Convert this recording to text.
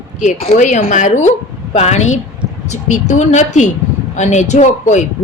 કે કોઈ અમારું પાણી જ પીતું નથી અને જો કોઈ.